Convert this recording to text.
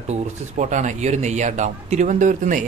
Tourist സ്പോട്ടാണ് ഈ ഒരു നെയ്യാർ ഡാം. തിരുവനന്തപുരത്ത് നിന്ന്